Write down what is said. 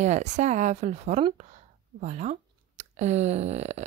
ساعة في الفرن. Voilà.